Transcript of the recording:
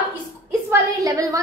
इस वाले लेवल 1।